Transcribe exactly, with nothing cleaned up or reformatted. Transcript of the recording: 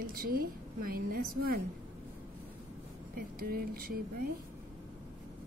Three minus one factorial three by.